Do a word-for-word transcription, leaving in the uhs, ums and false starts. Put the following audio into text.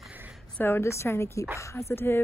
So I'm just trying to keep positive.